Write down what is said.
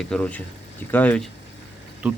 Короче, тікають. Тут.